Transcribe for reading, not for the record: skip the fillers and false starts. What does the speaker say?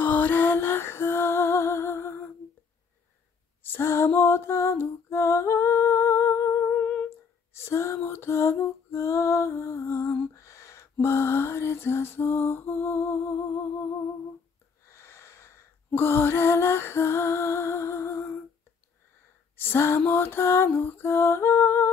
Gorelachan, Samotanukan, Samotanukan, Baharec gazon. Gorelachan, Samotanukan.